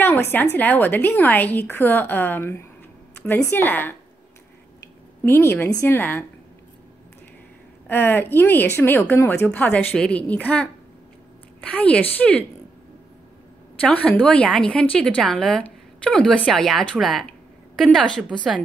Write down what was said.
让我想起来我的另外一颗文心兰，迷你文心兰，因为也是没有根，我就泡在水里。你看，它也是长很多芽。你看这个长了这么多小芽出来，根倒是不算。